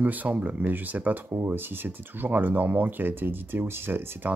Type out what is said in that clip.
Il me semble, mais je sais pas trop si c'était toujours un Lenormand qui a été édité ou si c'était un